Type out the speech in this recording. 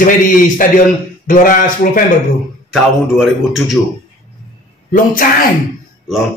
Persebaya di Stadion Gelora 10 November, bro? Tahun 2007. Long time. Long.